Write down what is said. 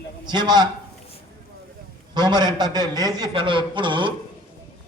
చీమ సోమరి అంటే లేజీ ఫెలో ఎప్పుడు.